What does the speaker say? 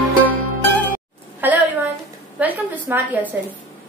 Hello everyone, welcome to Smart Yourself.